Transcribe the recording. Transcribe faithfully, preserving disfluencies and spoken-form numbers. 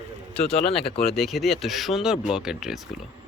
তো চলেন এক এক করে দেখিয়ে দিই এত সুন্দর ব্লকের ড্রেসগুলো।